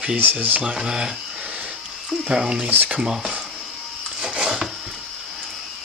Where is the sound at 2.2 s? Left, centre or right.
Centre.